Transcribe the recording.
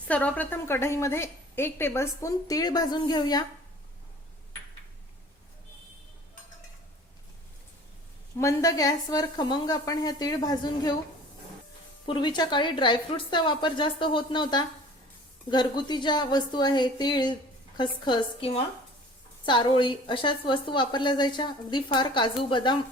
सर्वप्रथम कढईमध्ये 1 टेबलस्पून तीळ भाजून घेऊया. मंद गॅसवर खमंग आपण ह्या तीळ भाजून घेऊ. पूर्वीच्या काळी ड्रायफ्रुट्सचा वापर जास्त होत नव्हता. घरगुती ज्या वस्तू आहे, तीळ, खसखस किंवा चारोळी अशाच वस्तू वापरल्या जायच्या. अगदी फार काजू बदाम.